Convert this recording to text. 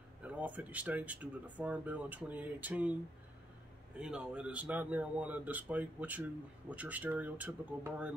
in all 50 states due to the Farm Bill in 2018. You know, it is not marijuana, despite what your stereotypical mind